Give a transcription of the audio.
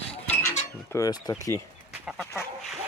Tu jest taki.